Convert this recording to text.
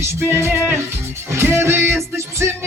Śpienie, kiedy jesteś przy mnie.